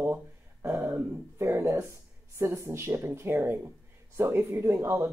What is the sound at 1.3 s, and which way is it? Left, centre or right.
Speech, right.